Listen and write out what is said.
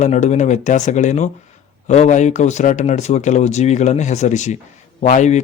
ನಡುವಿನ ವ್ಯತ್ಯಾಸಗಳೇನು? ಅವಾಯುವಿಕ ಉಸಿರಾಟ ನಡೆಸುವ ಕೆಲವು ಜೀವಿಗಳನ್ನು ಹೆಸರಿಸಿ. ವಾಯುವಿಕ.